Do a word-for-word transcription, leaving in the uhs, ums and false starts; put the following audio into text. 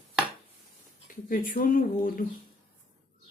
Кипячену воду.